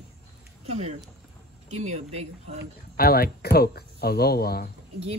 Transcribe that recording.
Come here. Give me a big hug. I like Coke, Alola. Give